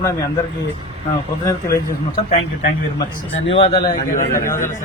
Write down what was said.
మీ అందరికీ కృతజ్ఞత తెలియజేస్తున్నాం sir. Thank you, thank you very much. ధన్యవాదాలు. ధన్యవాదాలు.